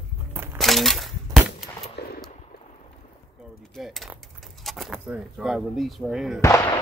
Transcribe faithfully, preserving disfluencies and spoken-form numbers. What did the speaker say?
It's already back. Got released right here.